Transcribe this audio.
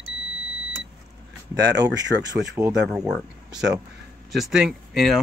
That overstroke switch will never work. So just think,